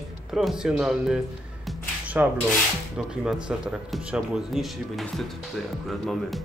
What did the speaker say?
Profesjonalny szablon do klimatyzatora, który trzeba było zniszczyć, bo niestety tutaj akurat mamy